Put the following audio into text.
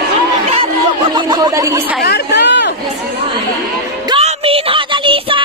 Minho Dalisay. Go, Minho Dalisay!